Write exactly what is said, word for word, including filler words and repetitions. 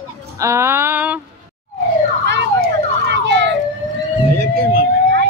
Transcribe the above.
Ah. Mami, por favor, allá. ¿Allá qué, mami?